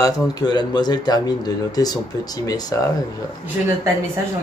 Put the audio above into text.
Attendre que la demoiselle termine de noter son petit message. Je note pas de message.